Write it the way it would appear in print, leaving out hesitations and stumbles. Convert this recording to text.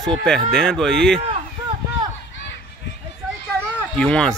Perdendo aí. E 1 a